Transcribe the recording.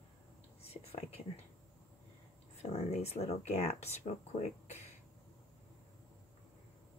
See if I can fill in these little gaps real quick.